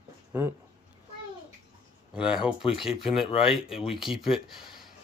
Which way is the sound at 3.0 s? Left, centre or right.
Left.